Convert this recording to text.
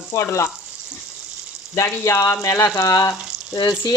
போடலாம். தனியா, மிளகாய்,